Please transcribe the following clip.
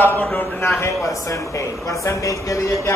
आपको ढूंढना है परसेंटेज। परसेंटेज के लिए क्या?